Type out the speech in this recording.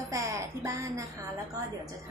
าแฟที่บ้านนะคะ แล้วก็เดี๋ยวจะท